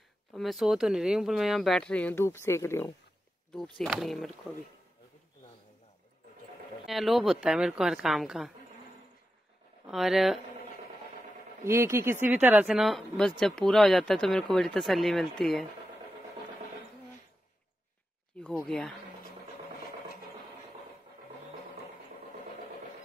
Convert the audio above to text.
तो मैं सो तो नहीं रही हूँ, पर मैं यहाँ बैठ रही हूँ, धूप सेक रही हूँ, धूप सेक रही है मेरे को अभी। लोभ होता है मेरे को हर काम का, और ये कि किसी भी तरह से ना बस जब पूरा हो जाता है तो मेरे को बड़ी तसल्ली मिलती है कि हो गया।